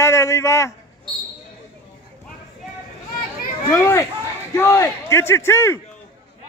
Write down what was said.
Out there, Levi. Do it! Do it! Get your two!